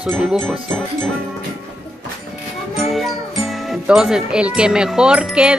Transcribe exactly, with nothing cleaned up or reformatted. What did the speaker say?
Sus dibujos. Entonces, el que mejor quede.